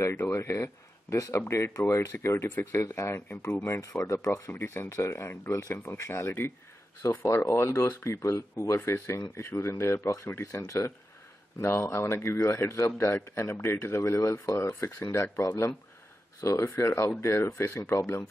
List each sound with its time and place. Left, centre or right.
0.0 s speech: left
0.4 s a man's voice: left
4.5 s a man's voice: left
7.0 s a man's voice: left
11.6 s a man's voice: left
14.6 s a man's voice: left
16.3 s a man's voice: left